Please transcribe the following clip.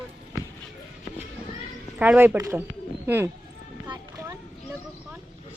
काढवाई पटकन. काटकोन, लघुकोन.